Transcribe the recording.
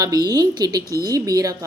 కిటికీ, బీరకాయ.